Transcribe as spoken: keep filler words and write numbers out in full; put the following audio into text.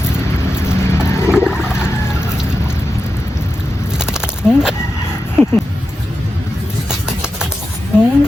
Hmm? Hmm?